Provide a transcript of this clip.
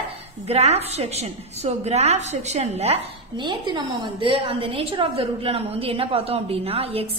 Graph section. So graph செக்ஷன்ல நேத்து நம்ம வந்து அந்த nature of the ரூட்ல நம்ம வந்து என்ன பார்த்தோம் அப்படின்னா, எக்ஸ்.